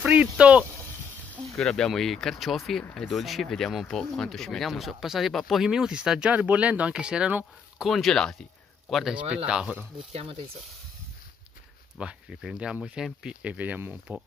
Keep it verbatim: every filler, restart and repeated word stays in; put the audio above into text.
Fritto! Qui ora abbiamo i carciofi ai dodici, vediamo un po' quanto ci mettono. Sono passati po- pochi minuti, sta già ribollendo anche se erano congelati. Guarda che Voilà. spettacolo. Buttiamo il riso. Vai, riprendiamo i tempi e vediamo un po'.